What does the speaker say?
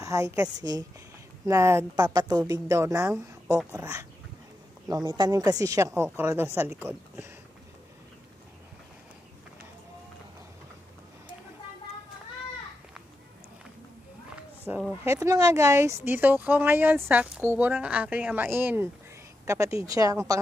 Bahay kasi nagpapatubig daw ng okra. No, may tanim kasi siyang okra doon sa likod. So, heto na nga guys. Dito ko ngayon sa kubo ng aking amain. Kapatid siya ang